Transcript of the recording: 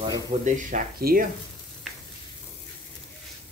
Agora eu vou deixar aqui, ó.